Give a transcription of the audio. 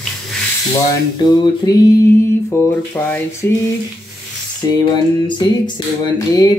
1 2 3 4 5 6 7 6 7 8.